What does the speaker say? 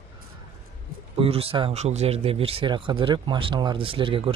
Буюрса, ушул жерде бир сыйра кыдырып, машиналарды силерге.